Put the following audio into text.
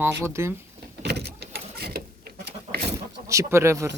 Води. Чи перевернути.